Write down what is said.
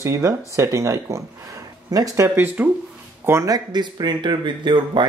See the setting icon. Next step is to connect this printer with your